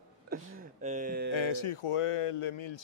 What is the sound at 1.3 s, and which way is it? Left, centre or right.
Speech, left.